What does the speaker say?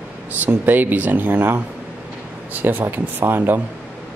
Some babies in here now. See if I can find them.